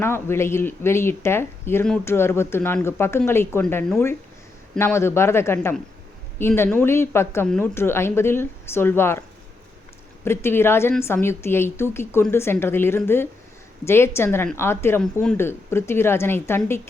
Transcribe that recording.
விலையில் வெளியிட்ட 264 பக்கங்களைக் கொண்ட நூல் நமது பரதகண்டம். இந்த நூலில் பக்கம் 150இல் சொல்வார், பிருத்திவிராஜன் சம்யுக்தியை தூக்கிக் கொண்டு சென்றதிலிருந்து ஜெயச்சந்திரன் ஆத்திரம் பூண்டு பிருத்திவிராஜனை தண்டிக்க.